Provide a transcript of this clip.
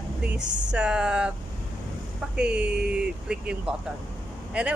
Please, paki-click yung button. Anyway,